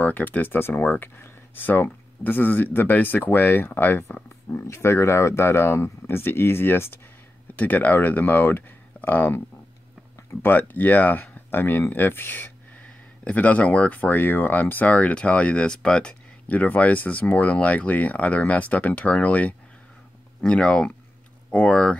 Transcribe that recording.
Work if this doesn't work. So this is the basic way I've figured out that is the easiest to get out of the mode. But yeah, I mean, if it doesn't work for you, I'm sorry to tell you this, but your device is more than likely either messed up internally, you know, or